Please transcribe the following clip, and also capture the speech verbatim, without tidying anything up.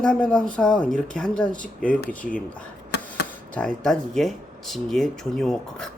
하면 항상 이렇게 한 잔씩 여유롭게 즐깁니다. 자, 일단 이게 진기의 조니 워커.